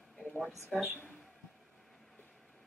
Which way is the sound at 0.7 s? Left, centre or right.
Centre.